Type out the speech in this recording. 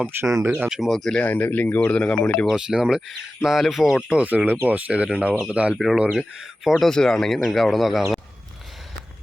Option ഉണ്ട്. Option ബോക്സിൽ അതിന്റെ ലിങ്ക് കൊടുത്തിട്ടുണ്ട്. കമ്മ്യൂണിറ്റി പോസ്റ്റിൽ നമ്മൾ 4 ഫോട്ടോസുകൾ പോസ്റ്റ് ചെയ്തിട്ടുണ്ടാവും. അപ്പോൾ താല്പര്യമുള്ളവർക്ക് ഫോട്ടോസ് കാണണമെങ്കിൽ നിങ്ങൾക്ക് അവിടെ നോക്കാവുന്ന.